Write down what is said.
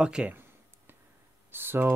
Okay, so